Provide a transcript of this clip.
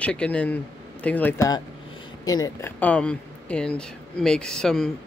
Chicken and things like that in it, and make some.